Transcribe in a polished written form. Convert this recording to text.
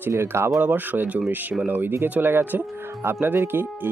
পাঁচিলের গা বরাবর সোজা জমির সীমানা ওইদিকে চলে গেছে। আপনাদেরকে এই